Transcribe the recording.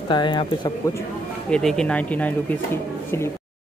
है यहाँ पे सब कुछ। ये देखिए 99 रुपीज़ की स्लीपर।